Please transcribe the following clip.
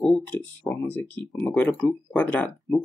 outras formas aqui. Vamos agora para o quadrado. No